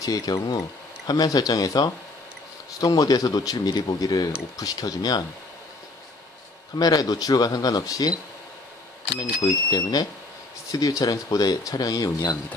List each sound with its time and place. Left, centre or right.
0.0 s speech: left
6.8 s speech: left
9.4 s speech: left